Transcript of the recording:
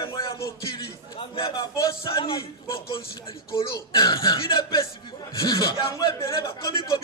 Ya mokili me babosani bokonzi na likolo. UDPS viva! Yango ebele bakomi.